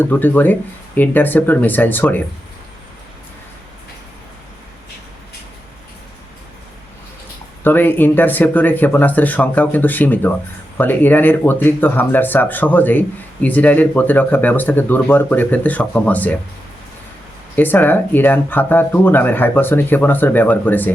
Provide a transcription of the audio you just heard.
দুটি করে interceptor missile ছোড়ে। তবে ইন্টারসেপ্টরের ক্ষেপণাস্ত্রের সংখ্যাও কিন্তু সীমিত, ফলে ইরানের অতিরিক্ত হামলার চাপ সহজেই ইসরায়েলের প্রতিরক্ষা ব্যবস্থাকে দুর্বল করে ফেলতে সক্ষম হচ্ছে। এছাড়া ইরান ফাতা 2 নামের হাইপারসনিক ক্ষেপণাস্ত্র ব্যবহার করেছে।